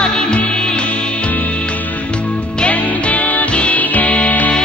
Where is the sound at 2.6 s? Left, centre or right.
Left.